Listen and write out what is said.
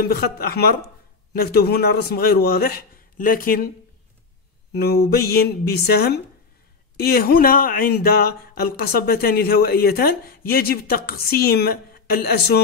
بخط أحمر نكتب هنا الرسم غير واضح لكن نبين بسهم. هنا عند القصبتان الهوائيتان يجب تقسيم الأسهم.